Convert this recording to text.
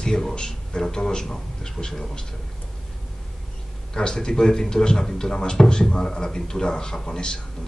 Ciegos, pero todos no, después se lo mostraré. Claro, este tipo de pintura es una pintura más próxima a la pintura japonesa, donde